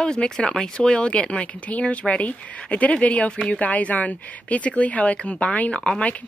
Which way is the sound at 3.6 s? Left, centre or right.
Left.